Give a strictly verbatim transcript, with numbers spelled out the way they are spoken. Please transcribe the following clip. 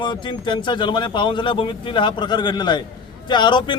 त्यांच्या जन्माने पावन झाल्या भूमीतील हा प्रकार घडलेला आहे. ते आरोपी.